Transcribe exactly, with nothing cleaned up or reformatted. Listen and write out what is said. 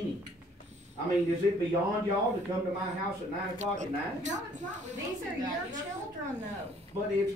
I mean, is it beyond y'all to come to my house at nine o'clock at night? No, it's not. We won't do that. These are your You have to- children though. But it's